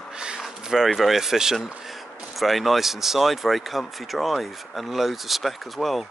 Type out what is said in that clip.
Very, very efficient, very nice inside, very comfy drive, and loads of spec as well.